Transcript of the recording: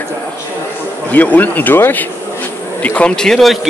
Hier unten durch. Die kommt hier durch,